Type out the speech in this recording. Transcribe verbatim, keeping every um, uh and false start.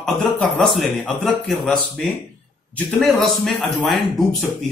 अदरक का रस ले लें, अदरक के रस में जितने रस में अजवाइन डूब सकती है।